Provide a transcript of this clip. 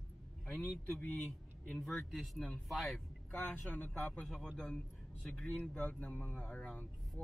I need to be in Vertis ng 5. Kaso natapos ako doon sa Greenbelt ng mga around